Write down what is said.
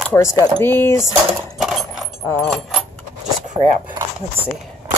Of course, got these. Just crap. Let's see.